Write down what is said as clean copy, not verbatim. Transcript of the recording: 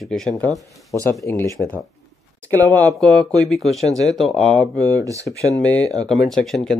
Education का, वो सब इंग्लिश में था। इसके अलावा आपका कोई भी क्वेश्चन है तो आप डिस्क्रिप्शन में कमेंट सेक्शन के।